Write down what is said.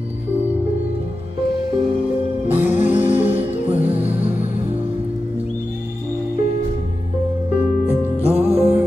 Mad world. And Lord.